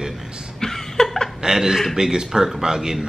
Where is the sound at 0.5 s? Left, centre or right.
Centre.